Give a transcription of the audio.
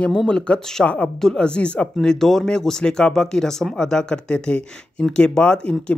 मुमलकत शाह अब्दुल अज़ीज़ अपने दौर में गुस्ल काबा की रस्म अदा करते थे। इनके बाद इनके।